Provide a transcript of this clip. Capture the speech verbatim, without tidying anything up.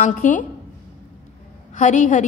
आंखें हरी हरी।